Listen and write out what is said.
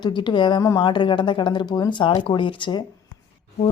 தூக்கிட்டு வேகமாக மாடு கடந்துட்டு போகுதுன்னு சாலைக்கு ஓடிருச்சு. ஒரு.